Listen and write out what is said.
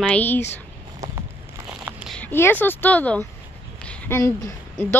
Maíz. Y eso es todo. En